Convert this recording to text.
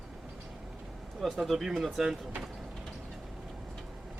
Teraz nadrobimy na centrum.